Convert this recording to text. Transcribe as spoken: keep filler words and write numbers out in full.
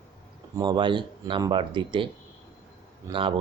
Mobile number দিতে না।